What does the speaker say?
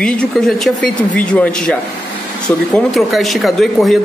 Vídeo que eu já tinha feito um vídeo antes já, sobre como trocar esticador e correia.